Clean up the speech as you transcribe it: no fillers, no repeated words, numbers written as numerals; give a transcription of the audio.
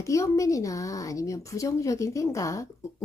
자기연민이나 아니면 부정적인 생각,